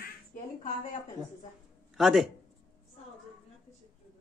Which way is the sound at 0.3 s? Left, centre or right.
Left.